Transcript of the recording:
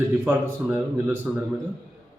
Defaulters ఉన్నారో millers అందరి మీద.